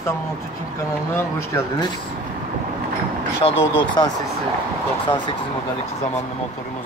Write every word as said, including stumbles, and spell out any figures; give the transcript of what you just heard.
İstanbul Motor kanalına hoş geldiniz. Shadow doksan sekiz, doksan sekiz model iki zamanlı motorumuz.